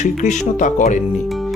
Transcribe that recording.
শ্রীকৃষ্ণ তা করেননি।